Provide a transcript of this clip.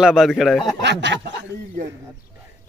ٻدھ کھڑا ہے۔